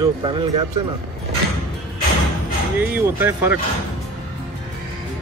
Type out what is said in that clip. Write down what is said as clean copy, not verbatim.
जो panel gaps है ना, यही होता है फ़र्क।